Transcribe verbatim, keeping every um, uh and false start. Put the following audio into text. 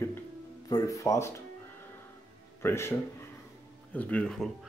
It very fast pressure is beautiful.